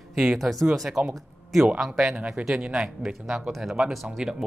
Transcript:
Thì thời xưa sẽ có một cái kiểu anten ở ngay phía trên như này để chúng ta có thể là bắt được sóng di động.